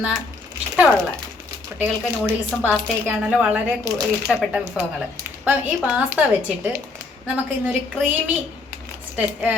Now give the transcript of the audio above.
ഇഷ്ടമുള്ള കുട്ടികൾക്ക് നൂഡിൽസും പാസ്തയൊക്കെ ആണല്ലോ വളരെ ഇഷ്ടപ്പെട്ട വിഭവങ്ങൾ. അപ്പം ഈ പാസ്ത വെച്ചിട്ട് നമുക്ക് ഇന്നൊരു ക്രീമി.